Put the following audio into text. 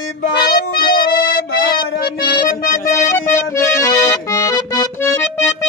बाउरो भारनी नजरिया में।